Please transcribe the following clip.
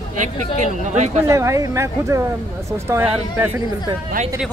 एक पिक के लूंगा भाई। बिल्कुल ले भाई, मैं खुद सोचता हूँ यार पैसे नहीं मिलते। भाई तेरी।